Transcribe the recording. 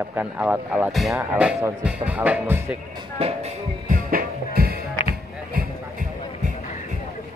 Menyiapkan alat-alatnya, alat sound system, alat musik.